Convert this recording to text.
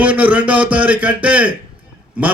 June 2వ తారీఖు అంటే.